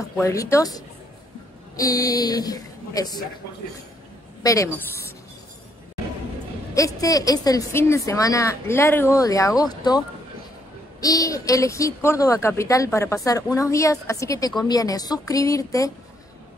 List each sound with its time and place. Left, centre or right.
0.2 s a woman's voice: centre
4.4 s a woman's voice: centre
6.7 s a woman's voice: centre